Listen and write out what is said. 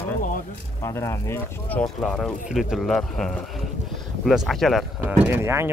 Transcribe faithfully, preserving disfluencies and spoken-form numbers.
Подрамник, choklari, усилитель lar. Xullas, akalar, endi yangi.